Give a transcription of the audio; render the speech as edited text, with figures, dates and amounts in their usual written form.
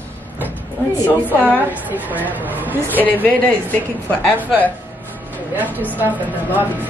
Hey, so far, this elevator is taking forever. We have to stop in the lobby.